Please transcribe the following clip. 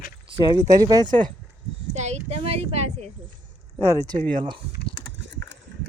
ચાવી તારી પાસે છે? ચાવી તમારી પાસે છે. અરે ચાવી હાલો.